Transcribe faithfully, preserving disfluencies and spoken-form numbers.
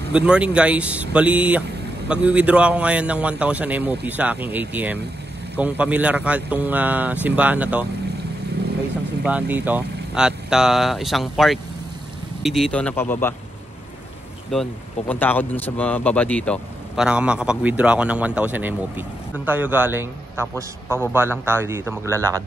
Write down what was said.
Good morning, guys. Bali, magwi-withdraw ako ngayon ng one thousand M O P sa aking A T M. Kung pamilyar ka itong uh, simbahan na to, may isang simbahan dito at uh, isang park dito na pababa. Doon, pupunta ako doon sa baba dito para makapag-withdraw ako ng one thousand M O P. Doon tayo galing, tapos pababa lang tayo dito, maglalakad.